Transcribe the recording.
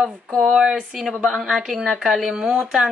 Of course, sino pa ba ang aking nakalimutan?